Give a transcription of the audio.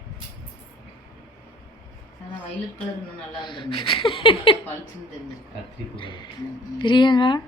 ஆனால் violet colour இன்னும் நல்லா இருந்திருந்தது, நல்லா பளிச்சுன்னு தெரிஞ்சிருக்கு. கத்திரிப்பூ. பிரியங்கா.